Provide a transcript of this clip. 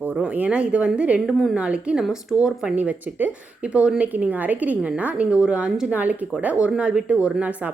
போகிறோம். ஏன்னா இது வந்து 2-3 நாளைக்கு நம்ம ஸ்டோர் பண்ணி வச்சுட்டு, இப்போ இன்றைக்கி நீங்கள் அரைக்கிறீங்கன்னா நீங்கள் ஒரு 5 நாளைக்கு கூட ஒரு நாள் விட்டு ஒரு நாள்.